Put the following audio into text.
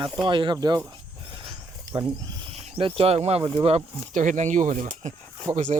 ต่ออยู่ครับเดี๋ยว มัน ได้จอยออกมาบัดนี้ว่าเจ้าเฮ็ดหยังอยู่บัดนี้ว่าบ่ไปใส่